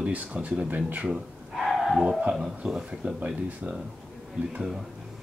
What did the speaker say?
This considered ventral lower part, so affected by this litter.